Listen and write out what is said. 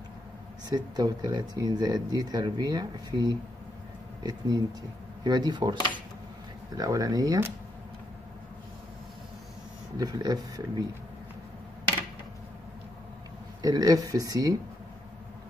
36 زائد d تربيع في 2 t. يبقى دي force الأولانية اللي في ال FB. ال FC.